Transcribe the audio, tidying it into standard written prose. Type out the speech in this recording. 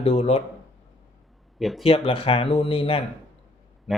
ดูรถ เปรียบเทียบราคานู่นนี่นั่น นะ